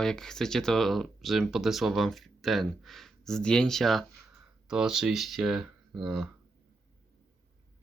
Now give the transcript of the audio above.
Jak chcecie, to żebym podesłał wam ten zdjęcia, to oczywiście no.